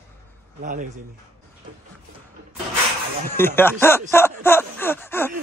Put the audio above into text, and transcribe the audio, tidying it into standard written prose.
Laning sini. Ja.